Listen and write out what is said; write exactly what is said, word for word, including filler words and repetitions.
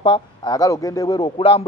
Ayagala ogenda ebweru okulambula.